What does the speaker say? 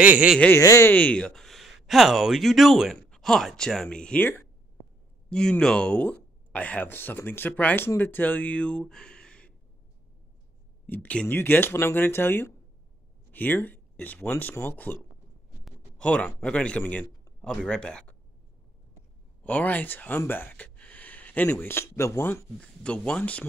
Hey, hey, hey, hey! How are you doing? Hot Jammy here. You know, I have something surprising to tell you. Can you guess what I'm going to tell you? Here is one small clue. Hold on, my granny's coming in. I'll be right back. Alright, I'm back. Anyways, the one small